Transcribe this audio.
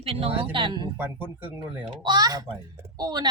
เป็นน้องกัน ปูปันคนครึ่งโลดแล้ว ว้า พาไป ปูนะ